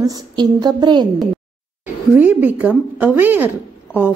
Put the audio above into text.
In the brain. We become aware of.